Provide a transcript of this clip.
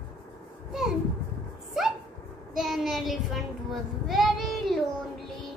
Then said the elephant was very lonely.